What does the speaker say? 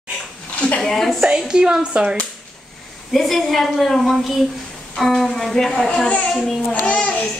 Yes. Thank you. I'm sorry. This is Had a Little Monkey. My grandpa taught it to me when I was